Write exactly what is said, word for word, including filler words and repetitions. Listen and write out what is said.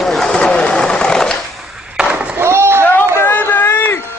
No, baby!